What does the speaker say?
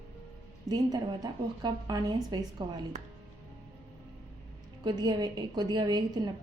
దీని తర్వాత ఒక కప్ ఆనియన్స్ వేసుకోవాలి. కొద్దిగా వేగుతున్నప్పుడు.